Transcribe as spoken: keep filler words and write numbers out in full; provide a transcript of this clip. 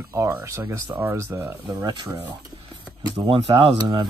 R, so I guess the R is the, the retro. Because the one thousand, I